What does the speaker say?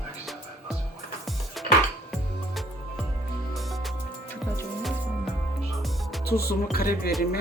Çok acı olmaz mı? Tuzumu, karabiberimi.